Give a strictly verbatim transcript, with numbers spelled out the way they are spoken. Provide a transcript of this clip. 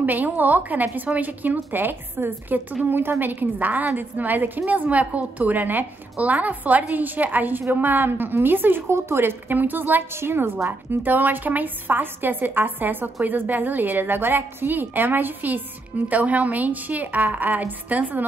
Bem louca, né? Principalmente aqui no Texas, que é tudo muito americanizado e tudo mais. Aqui mesmo é a cultura, né? Lá na Flórida a gente, a gente vê uma, um misto de culturas, porque tem muitos latinos lá. Então eu acho que é mais fácil ter acesso a coisas brasileiras. Agora aqui é mais difícil. Então realmente a, a distância do